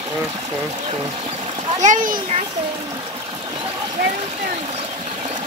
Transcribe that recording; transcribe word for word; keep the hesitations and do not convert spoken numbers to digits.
Yawin.